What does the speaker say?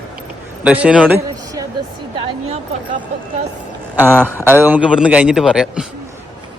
റഷ്യനോട്. Russia, до свидания, пока-пока. ആ, അത് നമുക്ക് ഇവിടുന്ന് കഴിഞ്ഞിട്ട് പറയാം.